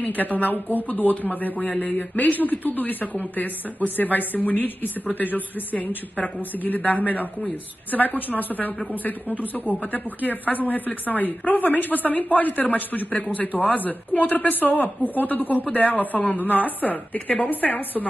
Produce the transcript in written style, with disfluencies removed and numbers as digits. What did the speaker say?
Que é tornar o corpo do outro uma vergonha alheia. Mesmo que tudo isso aconteça, você vai se munir e se proteger o suficiente para conseguir lidar melhor com isso. Você vai continuar sofrendo preconceito contra o seu corpo, até porque, faz uma reflexão aí. Provavelmente você também pode ter uma atitude preconceituosa com outra pessoa por conta do corpo dela, falando, nossa, tem que ter bom senso,